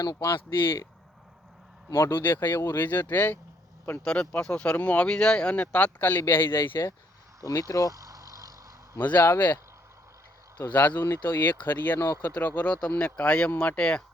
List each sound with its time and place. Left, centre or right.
1.9 s speech: left
7.4 s speech: left
7.9 s vehicle: right
9.1 s speech: left
10.7 s speech: left
11.9 s speech: left
12.2 s speech: left